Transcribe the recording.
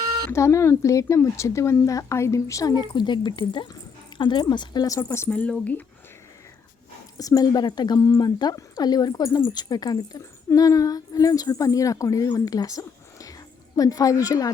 ಅದಾದಮೇಲೆ ಒಂದು ಪ್ಲೇಟ್ನ ಮುಚ್ಚಿದ್ದೆ. ಒಂದು 5 ನಿಮಿಷ ಹಂಗೆ ಕುದಿಯೋಕೆ ಬಿಟ್ಟಿದ್ದೆ. ಅಂದರೆ ಮಸಾಲೆ ಎಲ್ಲ ಸ್ವಲ್ಪ ಸ್ಮೆಲ್ ಹೋಗಿ ಸ್ಮೆಲ್ ಬರುತ್ತೆ ಗಮ್ ಅಂತ, ಅಲ್ಲಿವರೆಗೂ ಅದನ್ನ ಮುಚ್ಚಬೇಕಾಗುತ್ತೆ. ನಾನು ಆದಮೇಲೆ ಒಂದು ಸ್ವಲ್ಪ ನೀರು ಹಾಕ್ಕೊಂಡಿದ್ದೆ, ಒಂದು ಗ್ಲಾಸು. ಒಂದು 5 ವಿಷಲ್.